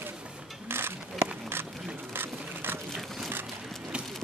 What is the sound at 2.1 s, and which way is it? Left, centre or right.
Clip-clop, right.